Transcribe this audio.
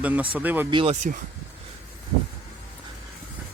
Родинна садиба Біласів.